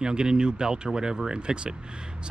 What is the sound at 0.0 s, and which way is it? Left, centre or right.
Speech, right.